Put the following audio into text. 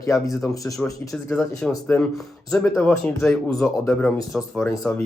Ja widzę tą przyszłość i czy zgadzacie się z tym, żeby to właśnie Jey Uso odebrał mistrzostwo Reignsowi?